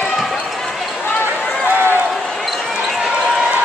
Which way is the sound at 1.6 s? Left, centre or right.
Right.